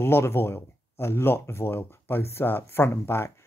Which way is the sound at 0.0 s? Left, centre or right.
Left.